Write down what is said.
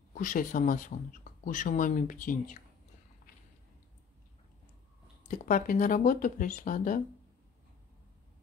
Кушай сама, солнышко. Кушай маме птенчик. Ты к папе на работу пришла, да?